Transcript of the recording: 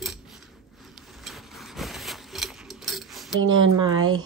Putting in my